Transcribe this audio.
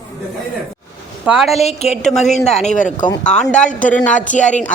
பாடலை கேட்டு மகிழ்ந்த அனைவருக்கும் ஆண்டாள் திருநாச்சியாரின்.